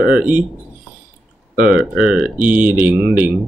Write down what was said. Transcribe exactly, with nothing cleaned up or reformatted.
二一二二一零零。